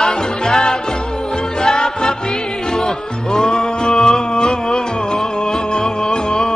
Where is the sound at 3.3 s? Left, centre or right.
Left.